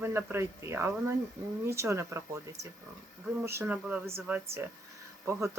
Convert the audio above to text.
Повинна пройти, а воно нічого не проходить. Вимушена була визивати поготов'я.